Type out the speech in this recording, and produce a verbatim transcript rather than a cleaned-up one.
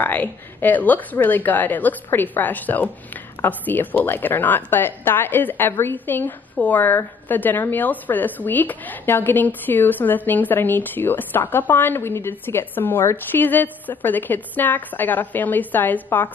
It looks really good. It looks pretty fresh, so I'll see if we'll like it or not. But that is everything for the dinner meals for this week. Now getting to some of the things that I need to stock up on. We needed to get some more Cheez-Its for the kids' snacks. I got a family size box.